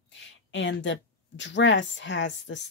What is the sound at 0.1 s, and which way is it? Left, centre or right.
Speech, left.